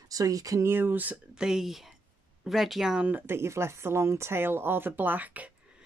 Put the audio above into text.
So you can use the red yarn that you've left the long tail or the black.